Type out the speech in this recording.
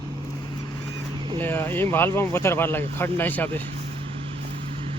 એટલે એમ હાલવામાં વધારે વાર લાગે ખડના હિસાબે.